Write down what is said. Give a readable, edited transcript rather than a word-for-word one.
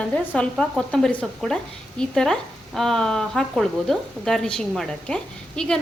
ಅಂದರೆ ಸ್ವಲ್ಪ ಕೊತ್ತಂಬರಿ ಸೊಪ್ಪು ಕೂಡ ಈ ಥರ ಹಾಕ್ಕೊಳ್ಬೋದು ಗಾರ್ನಿಷಿಂಗ್ ಮಾಡೋಕ್ಕೆ. ಈಗ.